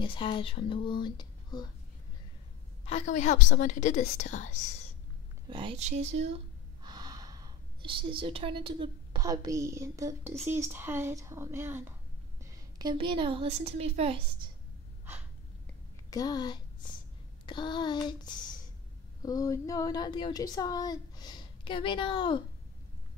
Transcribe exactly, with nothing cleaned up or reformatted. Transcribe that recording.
His head from the wound. Ooh. How can we help someone who did this to us? Right, Shizu? Shizu turned into the puppy, the diseased head. Oh man. Gambino, listen to me first. Guts. Guts. Oh no, not the Oji-san. Gambino!